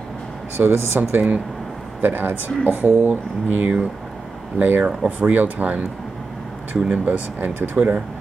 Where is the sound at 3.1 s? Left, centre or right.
Right.